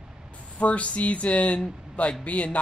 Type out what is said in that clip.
First season, like being